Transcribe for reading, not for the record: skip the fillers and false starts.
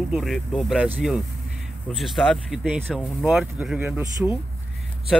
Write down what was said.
Do Brasil, os estados que tem são o norte do Rio Grande do Sul,